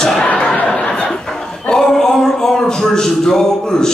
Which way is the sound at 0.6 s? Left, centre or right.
Left.